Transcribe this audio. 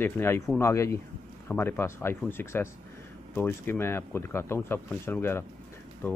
देख लें, आईफोन आ गया जी हमारे पास, आईफोन 6s। तो इसके मैं आपको दिखाता हूँ सब फंक्शन वगैरह। तो।